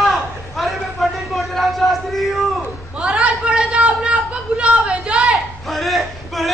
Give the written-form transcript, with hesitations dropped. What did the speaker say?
अरे मैं पंडित मोतीराम शास्त्री हूँ। महाराज बड़े साहब ने आपको बुला भेजा है। अरे बड़े।